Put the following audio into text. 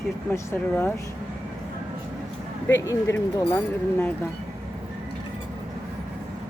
Yırtmaçları var. Ve indirimde olan ürünlerden.